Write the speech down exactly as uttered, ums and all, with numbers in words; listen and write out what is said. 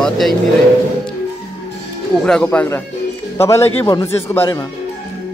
हत्याइमिरे कुखुराको पाङ्रा। तपाईँलाई के भन्नु छ यसको बारेमा?